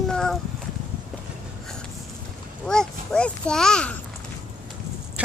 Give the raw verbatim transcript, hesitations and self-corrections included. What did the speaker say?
No. What, what's that?